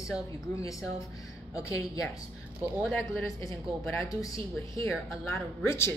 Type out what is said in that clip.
Yourself, you groom yourself. Okay, yes. But all that glitters isn't gold. But I do see with here a lot of riches.